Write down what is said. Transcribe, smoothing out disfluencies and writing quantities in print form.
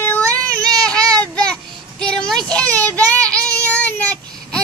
والمحبة ترمش اللي بعيونك.